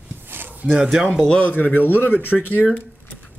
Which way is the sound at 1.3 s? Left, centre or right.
Left.